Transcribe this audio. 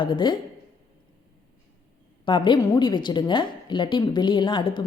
ஆகுது. இப்போ அப்படியே மூடி வச்சுடுங்க, இல்லாட்டி வெளியெல்லாம் அடுப்பு.